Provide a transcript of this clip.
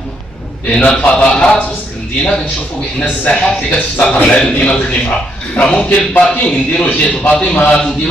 لأن الفضاءات وسط المدينة كنشوفوا بان الساحات اللي كتفتقر لها المدينة الخنيفره، راه ممكن ال parking نديرو جهة الباطيمات، نديرو.